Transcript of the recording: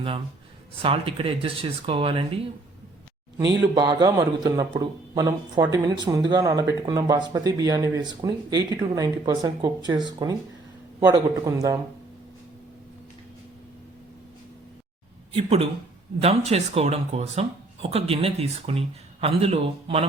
Salt ఇక్కడే adjust చేసుకోవాలండి. నీళ్లు బాగా మరుగుతున్నప్పుడు మనం 40 మినిట్స్ ముందుగా నానబెట్టుకున్న బాస్మతి బియ్యాన్ని వేసుకుని 80 to 90% cook చేసుకుని వడగొట్టుకుందాం. ఇప్పుడు దమ్ చేసుకోవడం కోసం ఒక గిన్నె తీసుకుని అందులో మనం